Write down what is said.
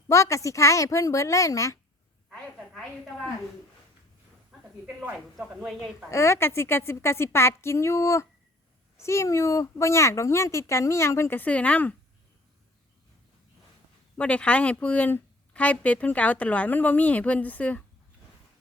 บ่กะสิขายให้เพิ่นเบิดเลยเห็นไหม ขายก็ขายอยู่แต่ว่ามันก็สิเป็นร้อยต่อกันหน่วยใหญ่ไป เออกะสิปาดกินอยู่ซีมอยู่บ่ยากดอกเฮียนติดกันมีหยังเพิ่นก็ซื้อนำบ่ได้ขายให้เพิ่นไข่เป็ดเพิ่นก็เอาตลอดมันบ่มีให้เพิ่นซื่อๆ